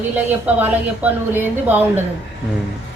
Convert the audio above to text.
వీళ్ళకి చెప్ప వాళ్ళకి చెప్ప, నువ్వు లేనిది బాగుండదు.